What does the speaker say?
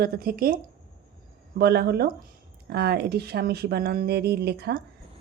থেকে বলা হলো। আর এটি স্বামী শিবানন্দেরই লেখা।